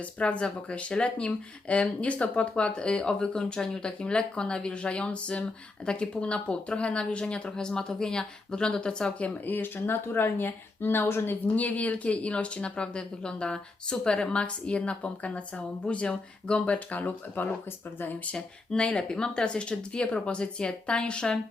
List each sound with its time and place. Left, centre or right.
0.0 s speech: left
9.5 s speech: left
11.5 s speech: left
18.3 s speech: centre